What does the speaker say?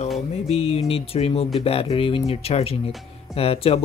So maybe you need to remove the battery when you're charging it. To